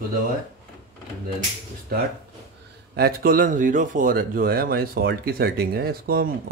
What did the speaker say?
तो दबाएं, then start. H:04 जो है हमारी सॉल्ट की सेटिंग है, इसको हम।